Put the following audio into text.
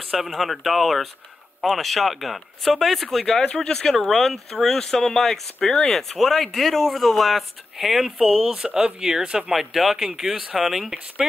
$700 on a shotgun. So basically, guys, we're just going to run through some of my experience, what I did over the last handfuls of years of my duck and goose hunting experience.